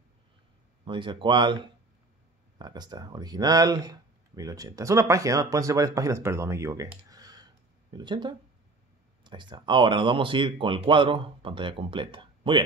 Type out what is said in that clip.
No dice cuál. Acá está, original, 1080. Es una página, pueden ser varias páginas, perdón, me equivoqué. 1080. Ahí está. Ahora nos vamos a ir con el cuadro, pantalla completa. Muy bien.